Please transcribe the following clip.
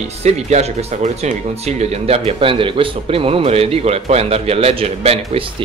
Se vi piace questa collezione vi consiglio di andarvi a prendere questo primo numero in edicola e poi andarvi a leggere bene questi.